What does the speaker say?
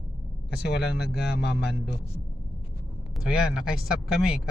Kasi walang nagmamando. So yan, naka-stop kami.